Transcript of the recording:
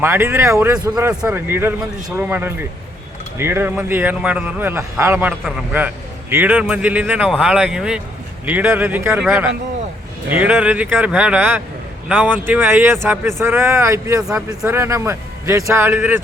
ಮಾಡಿದರೆ ಅವರೇ ಸುಧಾರಿಸ್ತಾರೆ. ಲೀಡರ್ ಮಂದಿ ಚಲೋ ಮಾಡಲ್ರಿ. ಲೀಡರ್ ಮಂದಿ ಏನು ಮಾಡಿದ್ರು ಎಲ್ಲ ಹಾಳು ಮಾಡ್ತಾರೆ ನಮ್ಗೆ. ಲೀಡರ್ ಮಂದಿಲಿಂದ ನಾವು ಹಾಳಾಗೀವಿ. ಲೀಡರ್ ಅಧಿಕಾರ ಬೇಡ, ಲೀಡರ್ ಅಧಿಕಾರ ಬೇಡ. ನಾವು ಅಂತೀವಿ IAS officer, IPS officer ನಮ್ಮ ದೇಶ ಆಳಿದ್ರೆ.